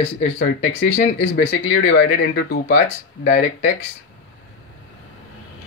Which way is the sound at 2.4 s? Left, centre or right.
Left.